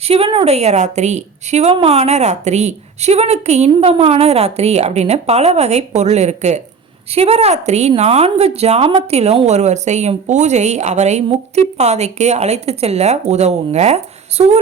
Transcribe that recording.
சிவனுடைய ராத்திரி, சிவமான ராத்திரி, சிவனுக்கு இன்பமான ராத்திரி அப்படின்னு பல வகை பொருள் இருக்கு. சிவராத்திரி 4 ஜாமத்திலும் ஒருவர் செய்யும் பூஜை அவரை முக்தி பாதைக்கு அழைத்து செல்ல உதவுங்க.